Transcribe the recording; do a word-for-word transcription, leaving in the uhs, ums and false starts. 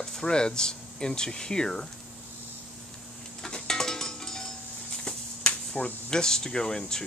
Threads into here for this to go into.